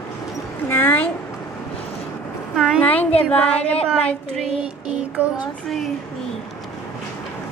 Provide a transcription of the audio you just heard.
9. 9 divided by 3 equals 3.